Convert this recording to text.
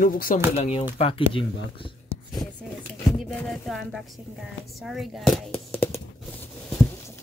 Binubuksan mo lang yung packaging box. Sige, sige, sige. Hindi ba ito unboxing, guys? Sorry, guys.